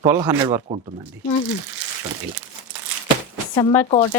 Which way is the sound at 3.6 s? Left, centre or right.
Centre.